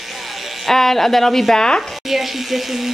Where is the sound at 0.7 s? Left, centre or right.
Centre.